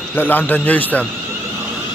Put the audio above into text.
Let London use them.